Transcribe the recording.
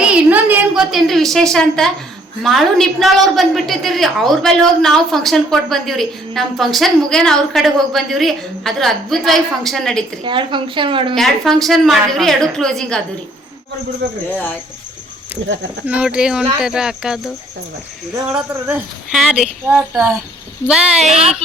ಇನ್ನೊಂದ್ ಏನ್ ಗೊತ್ತೇನ್ರಿ ವಿಶೇಷ ಅಂತ, ಮಾಳು ನಿಪನಾಳ್ ಅವ್ರು ಬಂದ್ಬಿಟ್ಟಿದ್ರಿ. ಅವ್ರ ಬಲ್ಲಿ ಹೋಗಿ ನಾವು ಫಂಕ್ಷನ್ ಕೊಟ್ ಬಂದೀವ್ರಿ. ನಮ್ ಫಂಕ್ಷನ್ ಮುಗೇನ ಅವ್ರ ಕಡೆ ಹೋಗಿ ಬಂದೀವ್ರಿ. ಅದ್ರ ಅದ್ಭುತವಾಗಿ ಫಂಕ್ಷನ್ ನಡೀತ್ರಿ. ಎರಡು ಫಂಕ್ಷನ್ ಮಾಡು. ಎರಡ್ ಫಂಕ್ಷನ್ ಮಾಡಿದ್ರಿ, ಎರಡು ಕ್ಲೋಸಿಂಗ್ ಆದ್ರಿ. ನೋಡ್ರಿ, ಹೊಂಟಾರ ಅಕ್ಕದು. ಹಾ ರೀ, ಬಾಯ್.